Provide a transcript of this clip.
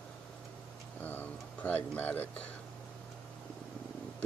Pragmatic.